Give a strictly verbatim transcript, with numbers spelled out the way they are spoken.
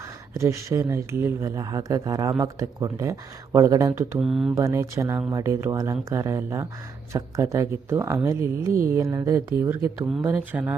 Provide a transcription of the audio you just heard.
Rush ಏನು ಇರಲಿಲ್ವಲ್ಲ, ಹಾಗಾಗಿ ಆರಾಮಾಗಿ ತೆಕ್ಕೊಂಡೆ. ಒಳಗಡೆ ಅಂತೂ ತುಂಬಾ ಚೆನ್ನಾಗಿ ಮಾಡಿದರು, ಅಲಂಕಾರ ಎಲ್ಲ ಸಖತ್ತಾಗಿತ್ತು. ಆಮೇಲೆ ಇಲ್ಲಿ ಏನಂದರೆ ದೇವ್ರಿಗೆ ತುಂಬಾ ಚೆನ್ನಾಗಿ.